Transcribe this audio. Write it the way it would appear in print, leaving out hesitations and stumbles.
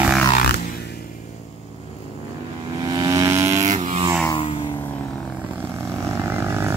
(no speech)